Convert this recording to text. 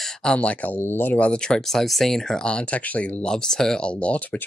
Unlike a lot of other tropes I've seen, her aunt actually loves her a lot, which